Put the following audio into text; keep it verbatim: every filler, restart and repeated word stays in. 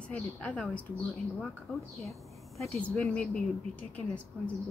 Decided otherwise to go and work out there, that is when maybe you'll be taken responsible.